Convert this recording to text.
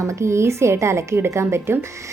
നമുക്ക് ഈസി ആയിട്ട് അലക്കിയെടുക്കാൻ പറ്റും.